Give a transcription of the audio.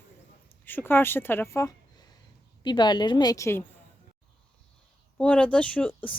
Şu karşı tarafa biberlerimi ekeyim. Bu arada şu